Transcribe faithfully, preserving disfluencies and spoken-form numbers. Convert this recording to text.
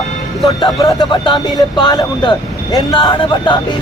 തൊട്ടപ്പുറത്ത് പട്ടാമ്പിയിലെ പാലമുണ്ട്. എന്നാണ് പട്ടാമ്പിയിൽ?